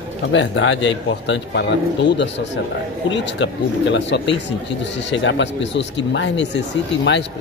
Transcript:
Na verdade, é importante para toda a sociedade. Política pública, ela só tem sentido se chegar para as pessoas que mais necessitam e mais